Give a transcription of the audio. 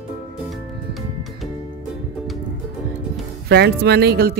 Friends, मैंने गलती।